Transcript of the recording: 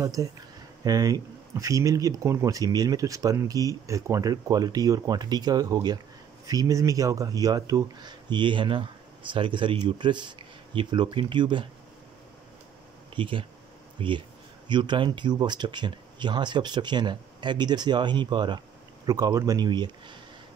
होता है फीमेल की कौन कौन सी, मेल में तो स्पर्म की क्वालिटी और क्वांटिटी का हो गया, फीमेल्स में क्या होगा, या तो ये है ना सारे के सारे यूट्रस, ये फैलोपियन ट्यूब है, ठीक है, ये uterine tube obstruction, यहाँ से ऑब्स्ट्रक्शन है, एग इधर से आ ही नहीं पा रहा, रुकावट बनी हुई है।